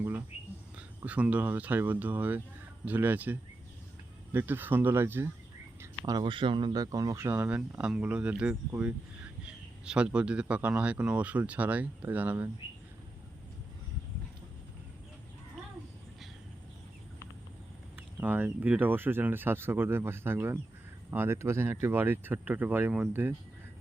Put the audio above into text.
গুলো খুব সুন্দরভাবে সারিবদ্ধভাবে ঝুলে আছে, দেখতে সুন্দর লাগছে। আর অবশ্যই আপনারা কমেন্ট বক্সে জানাবেন আমগুলো যাতে খুবই সহজ পদ্ধতিতে পাকানো হয় কোনো ওষুধ ছাড়াই, তাই জানাবেন। আর ভিডিওটা অবশ্যই চ্যানেলটি সাবস্ক্রাইব করে দেবেন, পাশে থাকবেন। আর দেখতে পাচ্ছেন একটি বাড়ির, ছোট্ট একটা বাড়ির মধ্যে।